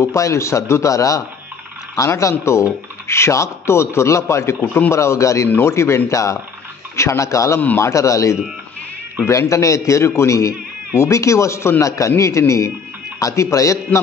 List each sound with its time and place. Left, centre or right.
0.0 s a man's voice: left